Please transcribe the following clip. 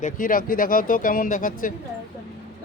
দেখি রাখি, দেখাও তো কেমন দেখাচ্ছে।